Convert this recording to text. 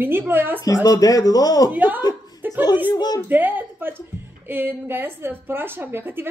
Mi ni bilo jasno. He's not dead at all. Ja, tako nisi dead, pač. In ga jaz vprašam, ja, kaj ti veš,